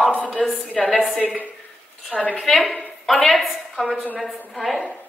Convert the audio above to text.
Outfit ist, wieder lässig, total bequem. Und jetzt kommen wir zum letzten Teil.